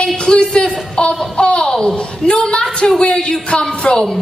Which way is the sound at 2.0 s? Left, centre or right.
Left.